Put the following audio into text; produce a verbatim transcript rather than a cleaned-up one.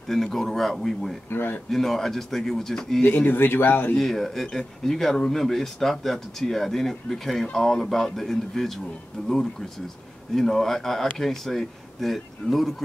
than to go the route we went. Right. You know, I just think it was just easy. The individuality. Yeah, and, and you got to remember, it stopped after T I. Then it became all about the individual, the Ludacrises. You know, I, I, I can't say that Ludacris.